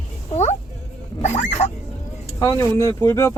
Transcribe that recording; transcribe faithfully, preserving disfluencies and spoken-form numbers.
어? 하은이 오늘 볼베어.